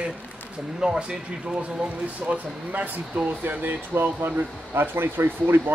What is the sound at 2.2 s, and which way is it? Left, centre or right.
Speech, right.